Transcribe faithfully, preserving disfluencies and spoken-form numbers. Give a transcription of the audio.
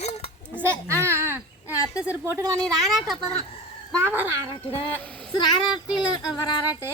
சரி, ஆ ஆ அத்தை சரி போட்டுக்கலாம். நீ ராராட்டு அப்பதான். வா வா ராராட்டுடா. சரி, ராராட்டில் வர ராராட்டு.